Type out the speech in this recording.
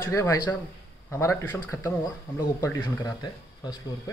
चुके हैं भाई साहब, हमारा ट्यूशन ख़त्म हुआ, हम लोग ऊपर ट्यूशन कराते हैं फर्स्ट फ्लोर पे।